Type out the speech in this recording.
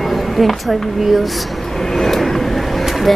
Doing toy reviews.